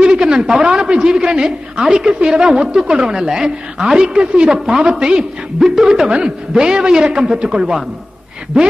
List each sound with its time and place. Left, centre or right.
0.0 s a man's voice: centre